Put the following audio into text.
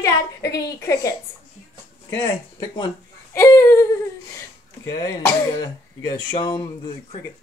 Dad are going to eat crickets. Okay, pick one. Okay, and you got to show them the cricket.